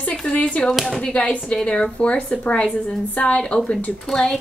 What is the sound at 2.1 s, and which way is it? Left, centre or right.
Speech, left.